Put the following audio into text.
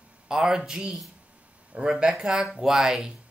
RG, Rebecca Guay.